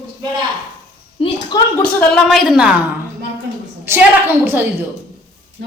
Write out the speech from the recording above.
ಬೇಡ. ನಿಂತ್ಕೊಂಡು ಗುಡ್ಸೋದಲ್ಲಮ್ಮ ಇದನ್ನ, ಚೇರ್ ಹಾಕೊಂಡು ಗುಡ್ಸೋದು ಇದು.